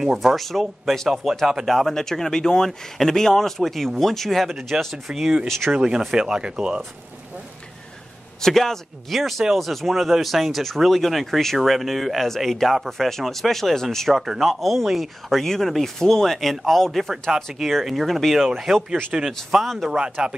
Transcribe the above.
More versatile based off what type of diving that you're going to be doing. And to be honest with you, once you have it adjusted for you, it's truly going to fit like a glove. So guys, gear sales is one of those things that's really going to increase your revenue as a dive professional, especially as an instructor. Not only are you going to be fluent in all different types of gear and you're going to be able to help your students find the right type of